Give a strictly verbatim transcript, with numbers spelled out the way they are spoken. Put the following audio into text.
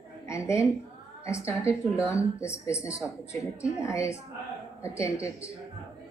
And then I started to learn this business opportunity. I attended.